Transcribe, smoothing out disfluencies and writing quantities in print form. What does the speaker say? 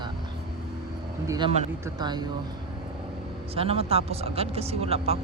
Hindi naman dito tayo. Sana matapos agad kasi wala pa.